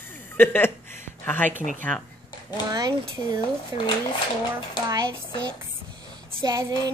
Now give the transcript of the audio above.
How high can you count? 1, 2, 3, 4, 5, 6, 7.